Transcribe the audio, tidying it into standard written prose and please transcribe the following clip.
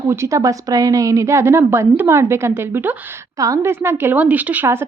ಉಚಿತ ಬಸ್ ಪ್ರಯಾಣ ಏನಿದೆ ಅದನ್ನು ಬಂದ್ ಮಾಡಬೇಕಂತ ಹೇಳ್ಬಿಟ್ಟು ಕಾಂಗ್ರೆಸ್ನ ಕೆಲವೊಂದಿಷ್ಟು ಶಾಸಕ.